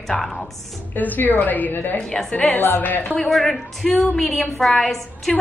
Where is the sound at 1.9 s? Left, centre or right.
Centre.